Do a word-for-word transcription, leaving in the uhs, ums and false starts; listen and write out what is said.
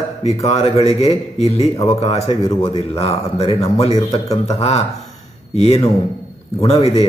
ವಿಕಾರಗಳಿಗೆ ಇಲ್ಲಿ ಅವಕಾಶವಿರುವುದಿಲ್ಲ. ಅಂದರೆ ನಮ್ಮಲ್ಲಿ ಇರತಕ್ಕಂತಹ ಏನು ಗುಣವಿದೆ.